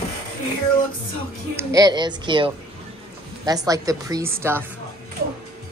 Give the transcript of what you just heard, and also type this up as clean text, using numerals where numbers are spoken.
Your hair looks so cute. It is cute. That's like the pre-stuff.